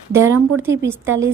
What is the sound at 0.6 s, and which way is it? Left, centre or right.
Speech, centre.